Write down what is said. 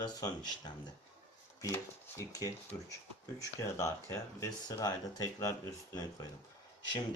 Son işlemde. 1, 2, 3. 3 kere de arkaya ve sırayla tekrar üstüne koydum. Şimdi.